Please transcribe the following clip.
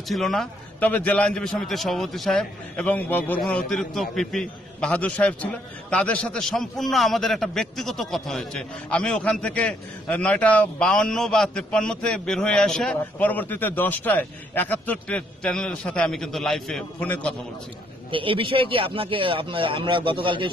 ছিল না, তবে জেলা আইনজীবী সমিতির সভাপতি সাহেব এবং বরগুনার অতিরিক্ত পিপি বাহাদুর সাহেব ছিল, তাদের সাথে সম্পূর্ণ আমাদের একটা ব্যক্তিগত কথা হয়েছে। আমি ওখান থেকে 9টা 52 বা 53-তে বের হয়ে আসে পরবর্তীতে 10টায় ৭১ চ্যানেলের সাথে আমি কিন্তু লাইভে ফোনে কথা বলছি। এই বিষয়ে কি আপনাকে আমরা গতকালকে